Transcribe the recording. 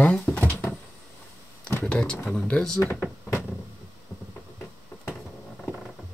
Vedette hollandaise.